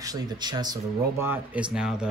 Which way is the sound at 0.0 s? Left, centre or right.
Centre.